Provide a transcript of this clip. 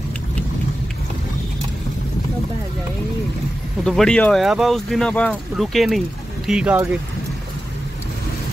सब बह जाए। वो तो बढ़िया होया आप उस दिन आप रुके नहीं, ठीक आ गए।